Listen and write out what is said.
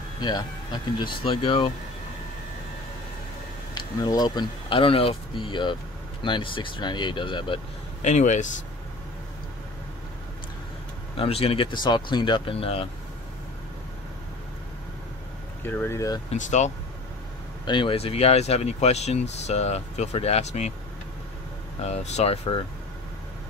Yeah, I can just let go and it'll open. I don't know if the 96 through 98 does that, but anyways, I'm just gonna get this all cleaned up and get it ready to install. But anyways, if you guys have any questions, feel free to ask me. Sorry for